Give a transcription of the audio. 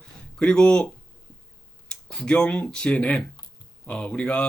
그리고 국영 GNM, 우리가